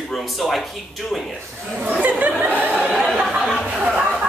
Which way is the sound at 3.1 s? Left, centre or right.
Centre.